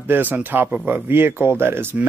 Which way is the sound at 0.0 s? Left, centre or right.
Right.